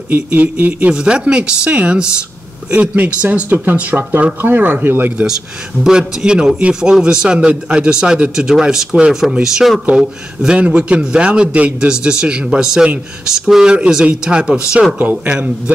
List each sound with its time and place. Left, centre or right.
0.1 s speech: right
0.9 s speech: centre
3.4 s speech: right
5.9 s a man's voice: centre
15.0 s speech: right